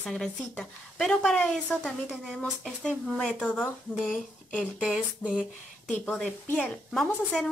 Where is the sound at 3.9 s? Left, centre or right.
Centre.